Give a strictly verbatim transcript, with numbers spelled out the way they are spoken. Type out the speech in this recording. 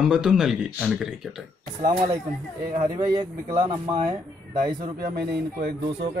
സമ്പത്തും നൽകി അനുഗ്രഹിക്കട്ടെ. अस्सलाम वालेकुम। एक हरी भाई, एक विकलांग अम्मा है, ढाई सौ रुपया मैंने इनको एक दो सौ का।